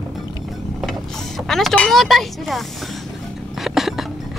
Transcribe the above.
Panas, comot ai. Sudah.